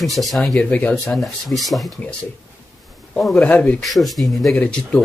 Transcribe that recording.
Kimsə sənin yerinə gəlib sənin nəfsini islah etməyəcək. Ona görə hər bir kişi öz dinində gərək ciddi olsun.